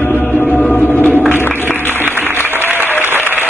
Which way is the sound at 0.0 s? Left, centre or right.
Left.